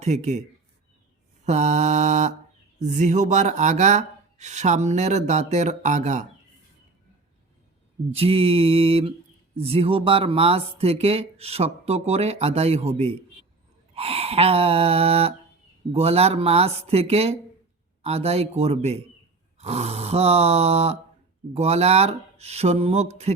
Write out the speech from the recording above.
থেকে। সা জিহ্বার আগা, সামনের দাঁতের আগা। জিম জিহ্বার মাঝ থেকে শক্ত করে আদায় হবে। হ্যাঁ গলার মাঝ থেকে আদায় করবে। খ গলার সম্মুখ থেকে।